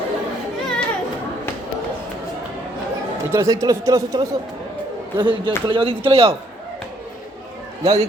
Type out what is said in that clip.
এই চলো চলো চলো চলো চলো চলো চলে যাও, দিক চলে যাও, যাও।